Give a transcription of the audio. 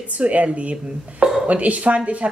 Zu erleben. Und ich fand, ich habe